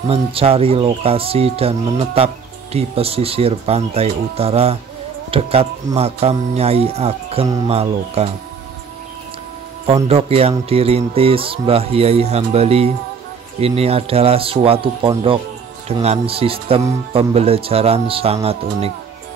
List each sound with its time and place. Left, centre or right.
0.1 s speech: right
7.4 s speech: centre
7.7 s speech: right
10.0 s speech: right